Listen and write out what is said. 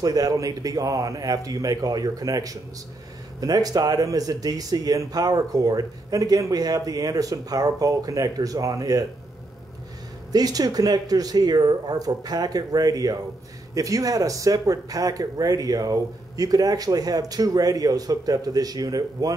That'll need to be on after you make all your connections. The next item is a DC-in power cord, and again we have the Anderson PowerPole connectors on it. These two connectors here are for packet radio. If you had a separate packet radio, you could actually have two radios hooked up to this unit, one